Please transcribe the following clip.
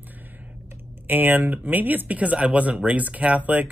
And maybe it's because I wasn't raised Catholic.